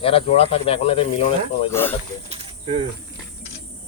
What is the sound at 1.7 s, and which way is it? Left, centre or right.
Speech, centre.